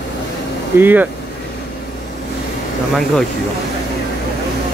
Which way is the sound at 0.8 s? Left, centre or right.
Centre.